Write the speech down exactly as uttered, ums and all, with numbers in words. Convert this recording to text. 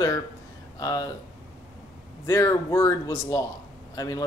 Uh, their word was law. I mean,